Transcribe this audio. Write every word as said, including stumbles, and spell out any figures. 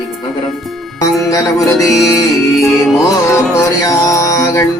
कृपा करावी. मंगलमूर्ती मोरया. गण.